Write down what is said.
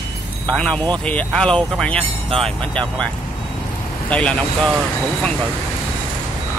Bạn nào mua thì alo các bạn nha. Rồi, mến chào các bạn. Đây là động cơ Vũ Văn Bự.